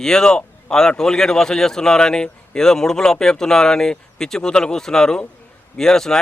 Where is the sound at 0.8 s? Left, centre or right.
Centre.